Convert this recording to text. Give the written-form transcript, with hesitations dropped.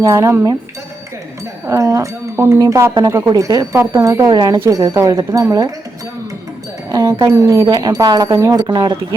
ഞാനും അമ്മയും ഉണ്ണിയും പാപ്പനൊക്കെ കൂടിയിട്ട് പുറത്തുനിന്ന് തൊഴുകയാണ് ചെയ്തത്. തൊഴുതിട്ട് നമ്മൾ കഞ്ഞീരെ പാളക്കഞ്ഞി കൊടുക്കണ അവിടത്തേക്ക്.